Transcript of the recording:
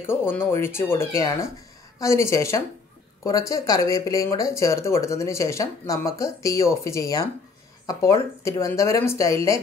ഒന്ന് ഒഴിച്ചു കൊടുക്കുകയാണ്. അതിനുശേഷം കുറച്ച് കറിവേപ്പിലയും കൂടെ ചേർത്ത് കൊടുത്തതിന് ശേഷം നമുക്ക് തീ ഓഫ് ചെയ്യാം. അപ്പോൾ തിരുവനന്തപുരം സ്റ്റൈലിലെ